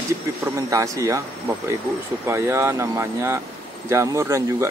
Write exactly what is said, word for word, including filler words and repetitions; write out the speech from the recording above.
Wajib difermentasi ya Bapak Ibu, supaya namanya jamur dan juga